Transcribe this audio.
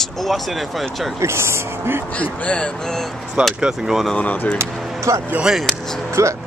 Oh, I said that in front of church. That's bad, man. There's a lot of cussing going on out there. Clap your hands. Clap.